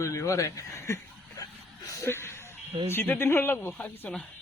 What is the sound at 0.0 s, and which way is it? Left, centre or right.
Speech, left.